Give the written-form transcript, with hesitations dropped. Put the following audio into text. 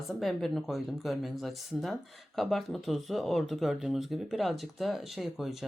Ben birini koydum görmeniz açısından. Kabartma tozu orada gördüğünüz gibi birazcık da şey koyacağım.